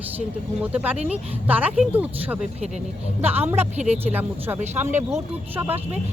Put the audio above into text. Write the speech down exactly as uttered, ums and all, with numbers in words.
নিশ্চিন্তে ঘুমোতে পারেনি, তারা কিন্তু উৎসবে ফেরেনি, কিন্তু আমরা ফিরেছিলাম উৎসবে। সামনে ভোট উৎসব আসবে।